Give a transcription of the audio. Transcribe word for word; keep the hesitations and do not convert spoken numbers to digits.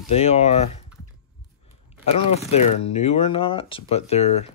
They are, I don't know if they're new or not, but they're